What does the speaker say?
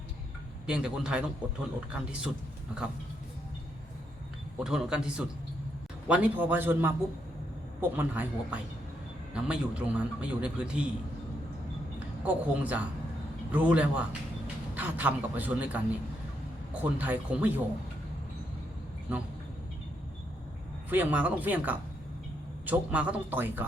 เพียงแต่คนไทยต้องอดทนอดกลั้นที่สุดนะครับ อดทนอดกลั้นที่สุด วันนี้พอประชาชนมาปุ๊บ พวกมันหายหัวไปนะ ไม่อยู่ตรงนั้น ไม่อยู่ในพื้นที่ ก็คงจะรู้แล้วว่า ถ้าทำกับประชาชนด้วยกันเนี่ย คนไทยคงไม่ยอมเนาะ เฟี้ยงมาก็ต้องเฟี้ยงกลับ ชกมาก็ต้องต่อยกลับ